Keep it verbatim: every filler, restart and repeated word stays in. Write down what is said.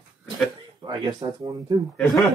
I guess that's one and two.